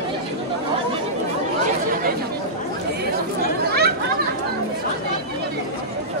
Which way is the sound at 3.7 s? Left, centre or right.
Right.